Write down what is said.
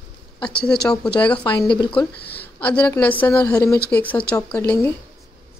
अच्छे से चॉप हो जाएगा फाइनली बिल्कुल। अदरक, लहसुन और हरी मिर्च को एक साथ चॉप कर लेंगे।